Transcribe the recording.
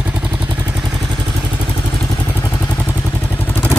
(no speech)